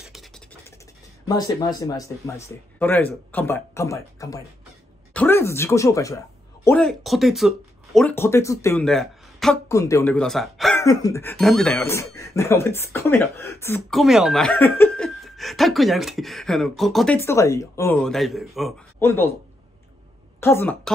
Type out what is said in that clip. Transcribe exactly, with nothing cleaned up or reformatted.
来て来て来て来て来て。回して回して回して回して。とりあえず、乾杯、乾杯、乾杯。とりあえず自己紹介しようや。俺、小鉄。俺、小鉄って言うんで、たっくんって呼んでください。なんでだよ。ね、お前突っ込めよ。突っ込めよ、お前。たっくんじゃなくて、あの、こ、小鉄とかでいいよ。うん、大丈夫だよ。うん。ほんでどうぞ。カズマ。